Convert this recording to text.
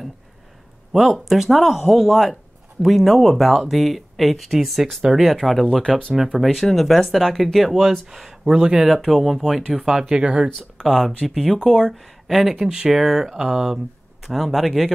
Well, there's not a whole lot we know about the HD630. I tried to look up some information, and the best that I could get was we're looking at up to a 1.25 gigahertz GPU core, and it can share about a gig.